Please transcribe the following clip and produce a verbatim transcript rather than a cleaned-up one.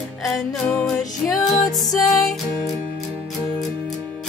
I know what you'd say.